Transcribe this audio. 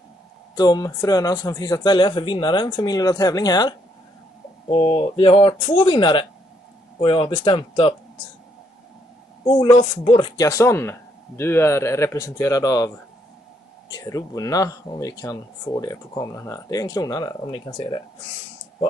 De fröna som finns att välja för vinnaren för min lilla tävling här. Och vi har två vinnare. Och jag har bestämt att Olof Borkason, du är representerad av krona, om vi kan få det på kameran här. Det är en krona där, om ni kan se det. Och